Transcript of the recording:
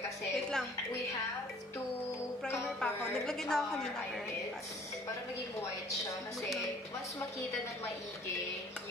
Kasi Wait lang. We have to Primer pa ako. Naglagay na ako kanina, pero eyelids para maging white siya kasi mas makita ng maigi.